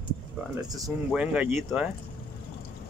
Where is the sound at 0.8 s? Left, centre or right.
Centre.